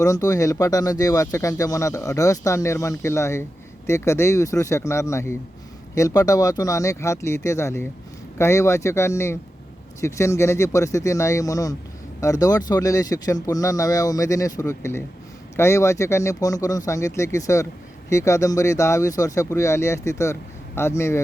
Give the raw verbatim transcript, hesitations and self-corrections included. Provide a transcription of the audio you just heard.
परंतु हेलपाटानं जे वाचकांच्या मनात अढळ स्थान निर्माण केलं आहे ते कधीही विसरू शकणार नाही. हेलपाटा वाचून अनेक हात लिहिते झाले. काही वाचकांनी शिक्षण घेण्याची परिस्थिती नाही म्हणून अर्धवट सोडलेले शिक्षण पुन्हा नव्या उमेदीने सुरू केले. काही वाचकांनी फोन करून सांगितले की सर, ही कादंबरी दहा वीस वर्षापूर्वी आली असती तर आज मी.